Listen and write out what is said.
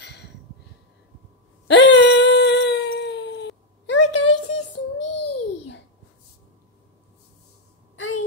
Hello guys, it's me. I